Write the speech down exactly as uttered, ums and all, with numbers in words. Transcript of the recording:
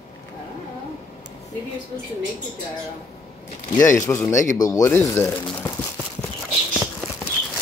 I don't know. Maybe you're supposed to make a gyro. Yeah, you're supposed to make it, but what is that?